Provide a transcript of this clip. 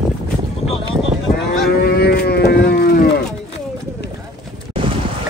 (no speech)